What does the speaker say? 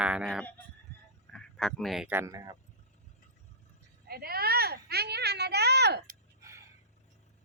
นะครับ พักเหนื่อยกันนะครับ ไปเด้อนั่งอยู่หันนะเด้อ